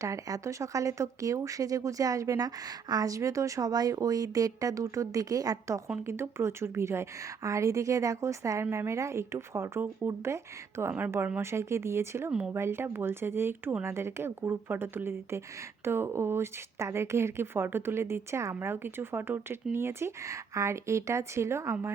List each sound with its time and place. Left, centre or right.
0.0 s speech: right
6.1 s speech: right
10.9 s a woman's voice: right